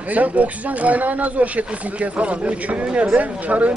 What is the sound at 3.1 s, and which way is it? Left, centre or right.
Speech, right.